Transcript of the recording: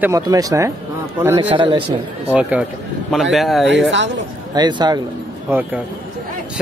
మొత్తం వేసినా అన్ని కడలు వేసినాయి. Okay okay. మన 5 సాగులు. Okay okay.